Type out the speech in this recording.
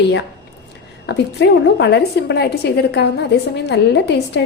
ചെയ്യുക. അപ്പോൾ ഇത്രയേ ഉള്ളൂ. വളരെ സിമ്പിളായിട്ട് ചെയ്തെടുക്കാവുന്ന അതേസമയം നല്ല ടേസ്റ്റ്.